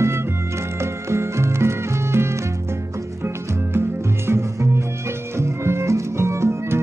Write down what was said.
(no speech)